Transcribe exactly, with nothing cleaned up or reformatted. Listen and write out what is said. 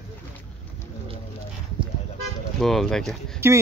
Bo'ldi aka. ikki ming.